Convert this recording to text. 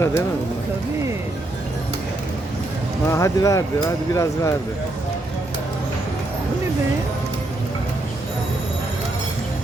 Değil mi bunlar? Tabii. Ha, hadi verdi, hadi biraz verdi. Bu ne be?